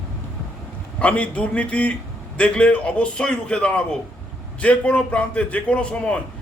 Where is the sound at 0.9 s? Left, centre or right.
Centre.